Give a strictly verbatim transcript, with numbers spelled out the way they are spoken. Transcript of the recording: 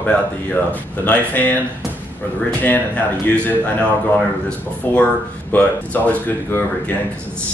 About the, uh, the knife hand or the Ridgehand and how to use it. I know I've gone over this before, but it's always good to go over it again because it's